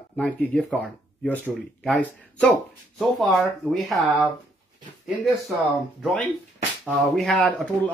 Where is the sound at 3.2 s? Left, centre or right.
Centre.